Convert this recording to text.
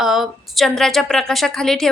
चंद्राच्या प्रकाशाखाली.